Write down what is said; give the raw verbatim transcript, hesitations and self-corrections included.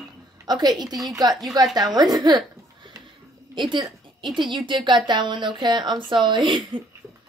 Okay, Ethan, you got you got that one. Ethan, Ethan, you did got that one. Okay, I'm sorry.